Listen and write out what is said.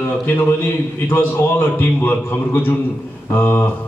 किनभने it was all a team work. हाम्रो जुन।